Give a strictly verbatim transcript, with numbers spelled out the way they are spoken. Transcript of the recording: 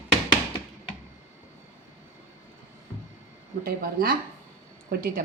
முட்டையை பாருங்கள், கொட்டிட்டேன்.